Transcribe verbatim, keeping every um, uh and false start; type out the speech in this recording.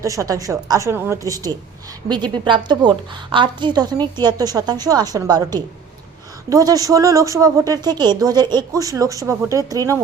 শতাংশ, আসন উনত্রিশটি। বিজেপি প্রাপ্ত ভোট আটত্রিশ দশমিক তিয়াত্তর শতাংশ, আসন বারোটি। দু হাজার ষোলো লোকসভা ভোটের থেকে দু হাজার একুশ লোকসভা ভোটের তৃণমূল।